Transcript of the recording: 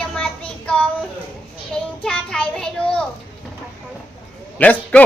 จะมาตีกลองเพลงชาติไทยให้ดู Let's go.